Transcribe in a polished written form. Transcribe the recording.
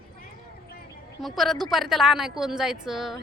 मग परत दुपारी त्याला आणाय कोण जायचं?